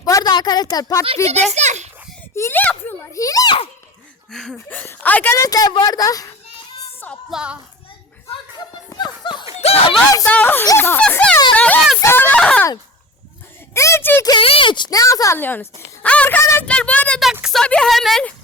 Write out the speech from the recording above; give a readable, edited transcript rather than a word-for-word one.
Bu arada arkadaşlar, part 1'de Arkadaşlar, hile yapıyorlar, hile. Arkadaşlar, bu arada Sapla. Tamam. 3 2 3 ne hasarlıyorsunuz? Arkadaşlar, bu arada kısa bir hemen.